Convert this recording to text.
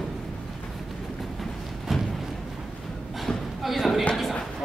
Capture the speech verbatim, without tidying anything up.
アキさん、アキさん。